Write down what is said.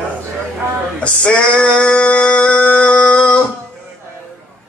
I said.